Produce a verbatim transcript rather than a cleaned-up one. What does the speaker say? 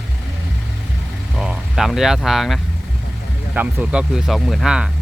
ก็ตามระยะทางนะ ต่ำสุดก็คือ สองหมื่นห้าพัน